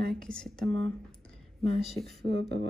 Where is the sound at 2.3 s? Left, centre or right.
Right.